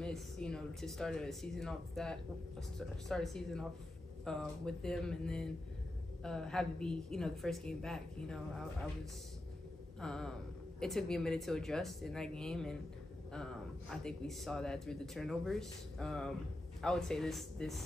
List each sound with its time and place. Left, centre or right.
0.0 s a man's voice: centre
9.9 s a man's voice: centre